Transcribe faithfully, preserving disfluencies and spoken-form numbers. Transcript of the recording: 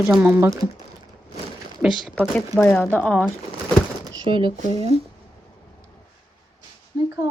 Kocaman bakın. Beşli paket bayağı da ağır. Şöyle koyayım. Ne kaldı?